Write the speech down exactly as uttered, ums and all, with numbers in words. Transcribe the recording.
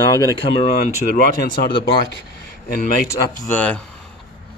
Now I'm gonna come around to the right hand side of the bike and mate up the